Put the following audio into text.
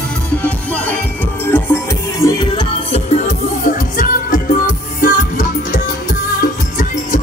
ที่เราสนุก